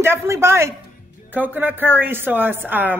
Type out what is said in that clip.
Definitely buy coconut curry sauce.